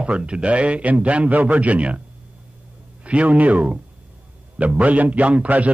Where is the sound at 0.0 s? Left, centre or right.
Right.